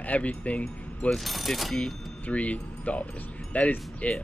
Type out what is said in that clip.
Everything was $53. That is it.